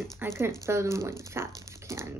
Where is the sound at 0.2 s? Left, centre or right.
Centre.